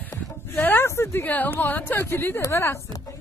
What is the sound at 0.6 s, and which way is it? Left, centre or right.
A woman's voice, left.